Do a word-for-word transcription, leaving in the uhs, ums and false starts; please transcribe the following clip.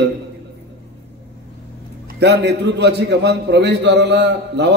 त्या नेतृत्वाची कमान प्रवेशद्वाराला लावा.